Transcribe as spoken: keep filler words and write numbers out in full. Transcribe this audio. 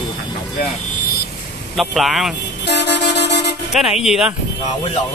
Hàng độc nha. Độc lạ mà. Cái này cái gì ta? À, quên lộn.